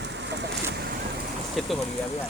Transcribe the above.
เช็ดตัวกับเลียพี่ใหญ่